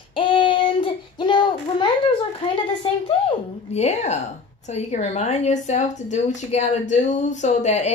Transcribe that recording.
And, you know, reminders are kind of the same thing. Yeah. So you can remind yourself to do what you got to do so that